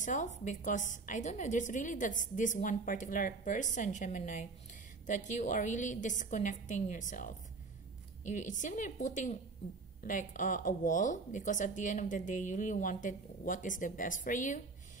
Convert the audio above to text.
Because I don't know, there's really that's this one particular person, Gemini, that you are really disconnecting yourself. It seems you're putting like a wall, because at the end of the day, you really wanted what is the best for you.